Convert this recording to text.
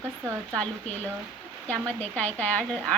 कसं चालू केलं, त्यामध्ये काय काय.